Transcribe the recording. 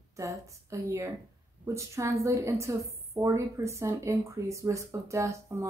deaths a year, which translate into 40% increased risk of death among.